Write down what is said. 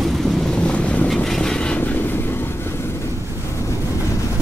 (no speech)